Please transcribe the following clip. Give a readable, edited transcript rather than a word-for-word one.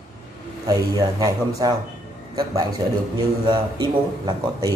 Thì ngày hôm sau các bạn sẽ được như ý muốn là có tiền.